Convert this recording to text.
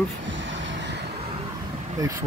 איפה?